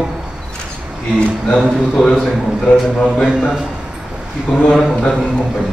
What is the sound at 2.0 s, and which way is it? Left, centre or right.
A man's voice, centre.